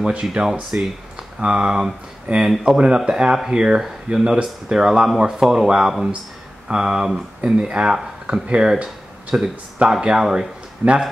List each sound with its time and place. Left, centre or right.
0.3 s speech: centre